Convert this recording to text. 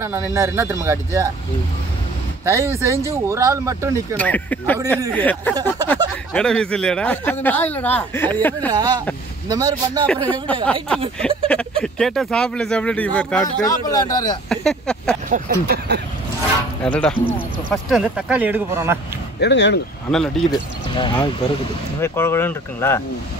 நான் என்ன திரும்ப காட்டுச்சு, தயவு செஞ்சு ஒரு ஆள் மட்டும் நிக்கணும் அப்படின்னு இருக்கு. இடம் வீசு இல்லையாடா? அது நான் இல்லடா. அது எப்படிடா இந்த மாதிரி பண்ணா அப்புறம் எப்படி கேட்டா சாப்பிடல சாப்பிடல சாப்பிட்டு சாப்பிடலான்றாரு. அடடா. ஃபர்ஸ்ட் வந்து தக்காளி எடுக்க போறோம்ண்ணா. எடுங்க எடுங்க. அனல் அடிக்குது. ஆ பறக்குது. இந்த மாதிரி குழ குழன்னு இருக்குங்களா?